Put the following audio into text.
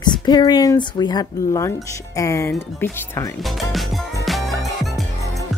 Experience, we had lunch and beach time.